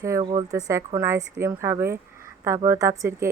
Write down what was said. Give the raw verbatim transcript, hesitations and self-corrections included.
ও বলতেছে এখন আইসক্রিম খাবে। তারপর তাপসিরকে।